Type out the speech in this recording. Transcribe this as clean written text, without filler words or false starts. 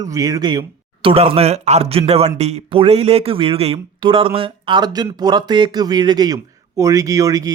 വീഴുകയും തുടർന്ന് അർജുൻ്റെ വണ്ടി പുഴയിലേക്ക് വീഴുകയും തുടർന്ന് അർജുൻ പുറത്തേക്ക് വീഴുകയും ഒഴുകി ഒഴുകി.